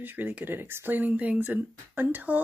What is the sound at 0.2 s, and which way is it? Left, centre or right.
Speech, right.